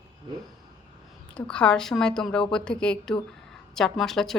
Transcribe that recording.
তো খাওয়ার সময় তোমরা উপর থেকে একটু চাট মশলা।